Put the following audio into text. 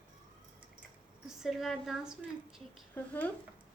Mısırlar dans mı edecek? Hı hı.